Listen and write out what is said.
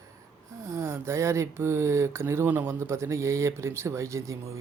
தயாரிப்பு நிறுவனம் வந்து பார்த்திங்கன்னா AA films, Vyjayanthi movie.